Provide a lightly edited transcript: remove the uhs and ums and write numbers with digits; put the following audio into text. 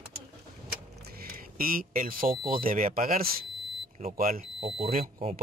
Y el foco debe apagarse, lo cual ocurrió. Como